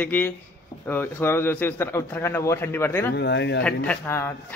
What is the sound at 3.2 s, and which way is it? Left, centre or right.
Speech, left.